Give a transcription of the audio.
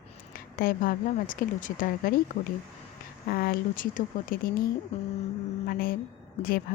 তাই ভাবলাম আজকে লুচি তরকারিই করি। লুচি তো প্রতিদিনই মানে যেভাবে।